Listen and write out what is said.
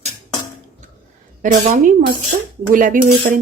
रवा मी मस्त गुलाबी होईपर्यंत.